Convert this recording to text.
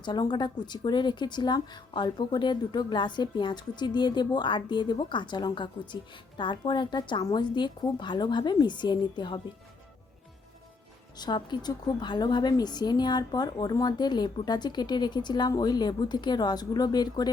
কাঁচা লঙ্কাটা কুচি করে রেখেছিলাম, অল্প করে দুটো গ্লাসে পেঁয়াজ কুচি দিয়ে দেবো আর দিয়ে দেবো কাঁচা লঙ্কা কুচি। তারপর একটা চামচ দিয়ে খুব ভালোভাবে মিশিয়ে নিতে হবে। সব কিছু খুব ভালোভাবে মিশিয়ে নেওয়ার পর ওর মধ্যে লেবুটা যে কেটে রেখেছিলাম ওই লেবু থেকে রসগুলো বের করে।